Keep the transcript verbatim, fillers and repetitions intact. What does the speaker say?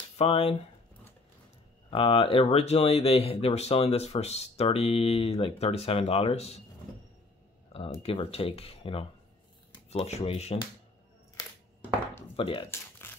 Fine. Uh, originally they, they were selling this for thirty, like thirty-seven dollars, uh, give or take, you know, fluctuation. But yeah,